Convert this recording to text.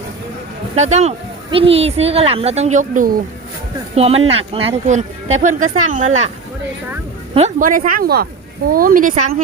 เราต้องวิธีซื้อกระหล่ำเราต้องยกดู หัวมันหนักนะทุกคน แต่เพื่อนก็สั่งแล้วล่ะ บ่ได้สั่ง เฮ้ยบ่ได้สั่งบ่โอ้มีได้สั่ง